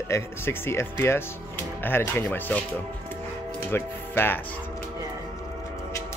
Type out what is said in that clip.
60 FPS. I had to change it myself though. It was like fast. Yeah.